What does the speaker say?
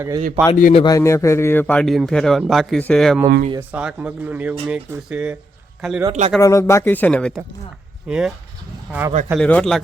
હજી પાડીને ભાઈને ફેરવી, પાડીને ફેરવવાનું બાકી છે. મમ્મીએ શાક મગનું ને એવું મેક્યું છે. ખાલી રોટલા કરવાનો જ બાકી છે ને હવે તો. હે હા ભાઈ, ખાલી રોટલા.